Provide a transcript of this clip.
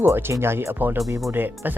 ကိုအချိန်ကြာကြီးအဖော်လုပ်ပေးဖို့တဲ့ပိုက်ဆံ။